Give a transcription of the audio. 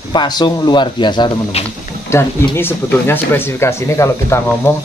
Pasung luar biasa teman-teman. Dan ini sebetulnya spesifikasi ini kalau kita ngomong.